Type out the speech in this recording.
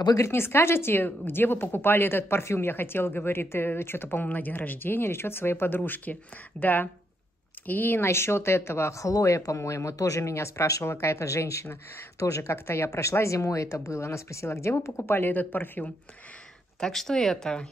Вы, говорит, не скажете, где вы покупали этот парфюм? Я хотела, говорит, что-то, по-моему, на день рождения или что-то своей подружке. Да. И насчет этого Хлоя, по-моему, тоже меня спрашивала какая-то женщина. Тоже как-то я прошла, зимой это было. Она спросила, где вы покупали этот парфюм? Так что это.